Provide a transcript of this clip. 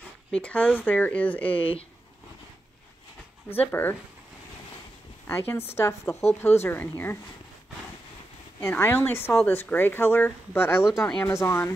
Because there is a zipper, I can stuff the whole poser in here. And I only saw this gray color, but I looked on Amazon.